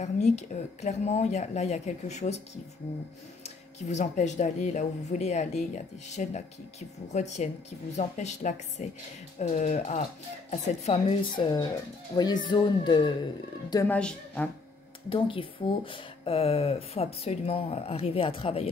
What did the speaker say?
Karmique, clairement, là, il y a quelque chose qui vous empêche d'aller là où vous voulez aller. Il y a des chaînes là qui vous retiennent, qui vous empêchent l'accès à cette fameuse vous voyez, zone de magie. Hein. Donc, il faut absolument arriver à travailler.